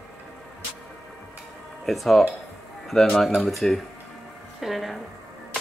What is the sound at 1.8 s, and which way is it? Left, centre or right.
Speech, centre.